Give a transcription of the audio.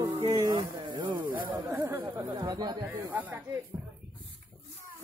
Oke. Hati-hati.